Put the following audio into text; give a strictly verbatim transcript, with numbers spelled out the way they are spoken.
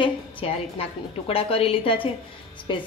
જે આ રીતના ટુકડા કરી લીધા છે. સ્પેશિયલ.